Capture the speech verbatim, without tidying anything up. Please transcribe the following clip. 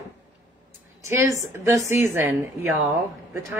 Tis the season, y'all. The time.